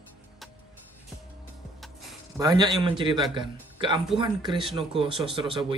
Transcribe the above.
Banyak yang menceritakan keampuhan keris Nogo Sosrosobo